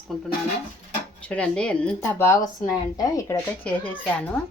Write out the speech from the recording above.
అనుకుంటున్నాను. చూడండి ఎంత బాగా వస్తున్నాయంటే ఇక్కడైతే చేసేసాను.